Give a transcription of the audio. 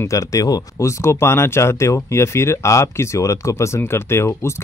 करते हो, उसको पाना चाहते हो, या फिर आप किसी औरत को पसंद करते हो, उसका।